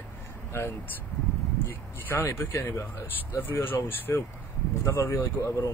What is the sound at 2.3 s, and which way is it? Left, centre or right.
Speech, left.